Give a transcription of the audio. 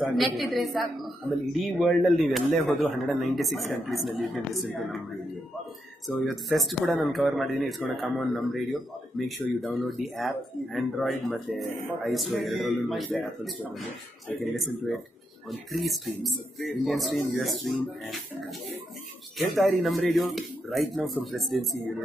Net ಇದ್ರೆ ಸಾಕು. ಆಮೇಲೆ ಇಡೀ ವರ್ಲ್ಡಲ್ಲಿ ನೀವು ಎಲ್ಲೇ ಹೋದ್ರು 196 ಕಂಟ್ರೀಸ್ನಲ್ಲಿ you can listen to ನಮ್ಮ ರೇಡಿಯೋ. ಸೊ ಇವತ್ತು ಫೆಸ್ಟ್ ಕೂಡ ನಾನು ಕವರ್ ಮಾಡಿದ್ದೀನಿ. It's gonna come on ನಮ್ಮ radio. Make sure you download the app. Android ಮತ್ತು I store ಎರಡರಲ್ಲೂ ಇದೆ, apple ಸ್ಟೋರಲ್ಲಿ. You can listen to it on three streams: Indian stream, US stream and ಕೇಳ್ತಾ ಇರಿ ನಮ್ಮ radio, right now from Presidency Union.